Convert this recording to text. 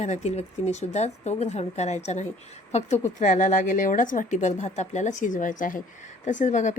घरातील व्यक्तीने सुद्धा तो ग्रहण करायचा नाही. फक्त कुत्र्याला लागेल एवढाच वाटीभर भात आपल्याला शिजवायचा आहे. तसेच बघा.